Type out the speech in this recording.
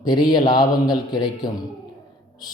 பெரிய லாபங்கள் கிடைக்கும்.